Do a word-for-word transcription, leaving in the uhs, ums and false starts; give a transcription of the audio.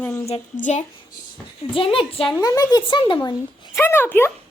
Oynayacak. C Cennet cehenneme gitsen de mi oynayacak? Sen ne yapıyorsun?